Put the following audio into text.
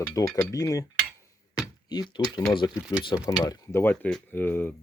До кабіни. І тут у нас закріплюється фонарь. Давайте.